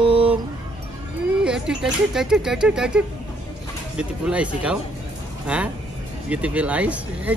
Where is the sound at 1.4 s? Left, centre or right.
Centre.